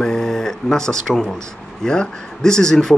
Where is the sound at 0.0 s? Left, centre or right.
Centre.